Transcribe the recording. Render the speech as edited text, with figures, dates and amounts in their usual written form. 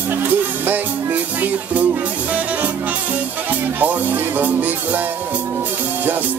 Could make me be blue or even be glad just.